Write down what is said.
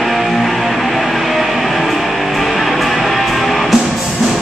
(no speech)